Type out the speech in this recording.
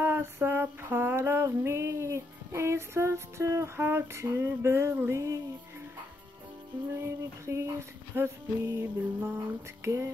Lost a part of me. It's just too hard to believe. Maybe please, 'cause we belong together.